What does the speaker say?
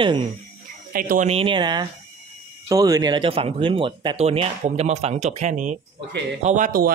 หนึ่งไอตัวนี้เนี่ยนะ ตัวอื่นเนี่ยเราจะฝังพื้นหมด แต่ตัวเนี้ยผมจะมาฝังจบแค่นี้ โอเค เพราะว่าตัว